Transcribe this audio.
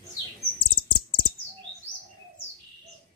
(no speech)